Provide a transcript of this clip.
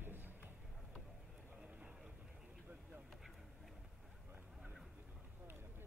Classique.